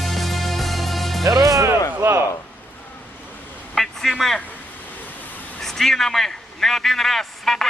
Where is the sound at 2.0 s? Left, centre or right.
Right.